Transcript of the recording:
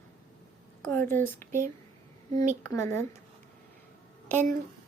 Gördüğünüz gibi Migma'nın en